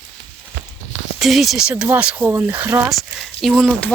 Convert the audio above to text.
Дивіться, ось два схованих. Раз, і воно два.